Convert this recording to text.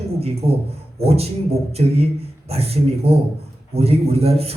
천국이고 오직 목적이 말씀이고 오직 우리가.